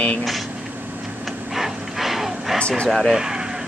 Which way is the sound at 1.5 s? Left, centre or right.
Centre.